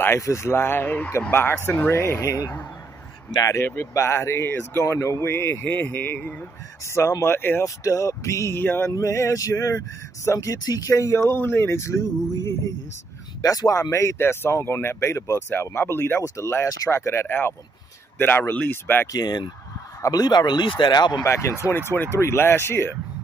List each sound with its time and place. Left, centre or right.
0.2 s speech: left
3.5 s speech: left
6.9 s speech: left
7.6 s speech: left
8.9 s speech: left
10.6 s speech: left
16.6 s speech: left
19.1 s a man's voice: left
21.2 s speech: left